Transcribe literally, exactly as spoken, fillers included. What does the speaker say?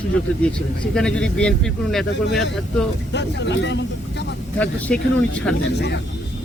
সুযোগটা দিয়েছিলেন। সেখানে যদি বিএনপির কোনো নেতাকর্মীরা থাকতো থাকতো সেখানে উনি ছাড় দেন না।